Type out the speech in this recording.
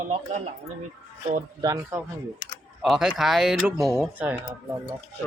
ล็อกด้านหลังจะมีตัวดันเข้าให้อยู่ อ๋อคล้ายๆ ลูกหมู ใช่ครับ เราล็อก